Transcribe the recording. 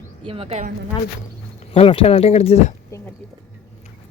એમાં કાંઈ વાંધો ના, હાલ. હાલો, ઠેલા ટીંગાડી દીધા. ટીંગાડી દીધો.